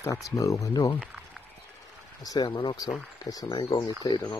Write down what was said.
Stadsmuren då. Där ser man också det som en gång i tiden har.